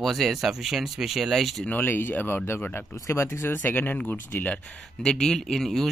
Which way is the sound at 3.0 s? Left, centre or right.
Left.